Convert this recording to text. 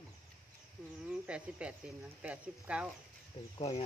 88 เต็มแล้ว 89 89 ย